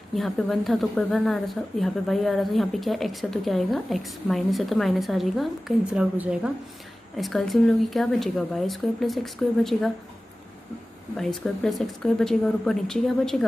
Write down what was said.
यहाँ पे 1 था तो ऊपर 1 आ रहा था, यहाँ पे वाई आ रहा था, यहाँ पे क्या एक्स है तो क्या आएगा एक्स, माइनस है तो माइनस आ जाएगा, कैंसिल आउट हो जाएगा। इसका एलसीएम लोगे क्या बचेगा, y square plus x square बचेगा, y square plus x square बचेगा और ऊपर नीचे क्या बचेगा?